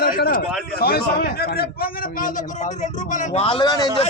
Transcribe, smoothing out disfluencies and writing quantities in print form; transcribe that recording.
స్వామి, స్వామి. రేపు పొంగనే పాలు తక్కువ 2 రూపాయలు. వాళ్ళు కానీ ఏం చేస్తారు?